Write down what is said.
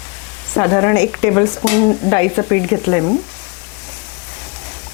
साधारण 1 टेबलस्पून डाळीचं पीठ घेतलं आहे मी.